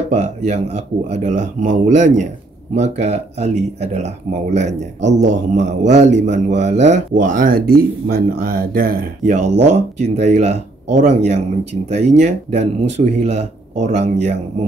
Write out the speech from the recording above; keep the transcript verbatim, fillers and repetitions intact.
Siapa yang aku adalah maulanya, maka Ali adalah maulanya. Allahumma wali man wala wa adi man ada. Ya Allah, cintailah orang yang mencintainya dan musuhilah orang yang